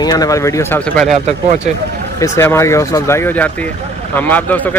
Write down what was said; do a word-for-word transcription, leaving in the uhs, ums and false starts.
आने वाली वीडियो सबसे पहले आप तक पहुँचे, इससे हमारी हौसला अफजाई हो जाती है। हम आप दोस्तों के।